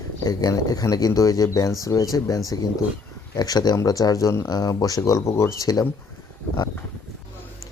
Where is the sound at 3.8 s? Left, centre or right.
Left.